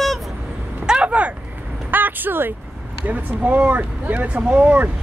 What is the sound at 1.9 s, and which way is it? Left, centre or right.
Speech, right.